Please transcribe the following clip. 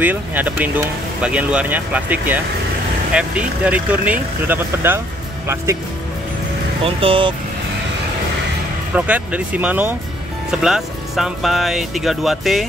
Wheel, ini ada pelindung bagian luarnya plastik ya. FD dari Tourney sudah dapat pedal plastik. Untuk sprocket dari Shimano 11 sampai 32T.